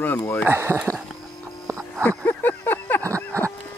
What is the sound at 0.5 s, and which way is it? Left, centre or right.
Speech, right.